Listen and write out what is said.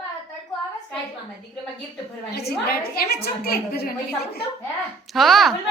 તડકો આવે છે. કાંઈ મામા દીકરામાં ગિફ્ટ ભરવાની હજી હોય. એમાં ચોકલેટ ભરવાની. પૈસા ભર દઉં? હે. હા.